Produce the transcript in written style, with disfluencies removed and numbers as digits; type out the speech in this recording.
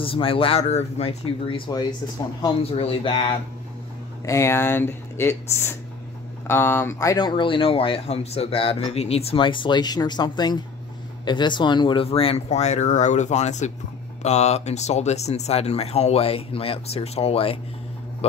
This is my louder of my two breezeways. This one hums really bad, and it's, I don't really know why it hums so bad. Maybe it needs some isolation or something. If this one would have ran quieter, I would have honestly installed this inside in my hallway, in my upstairs hallway.